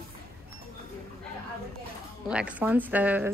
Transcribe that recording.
Lex wants those.